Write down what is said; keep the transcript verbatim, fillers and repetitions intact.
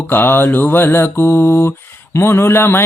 కాలువలకు మునులమై.